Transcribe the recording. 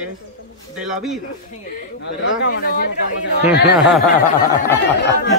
De la vida, ¿verdad?